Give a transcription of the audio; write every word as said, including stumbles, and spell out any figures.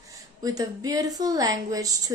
With a beautiful language to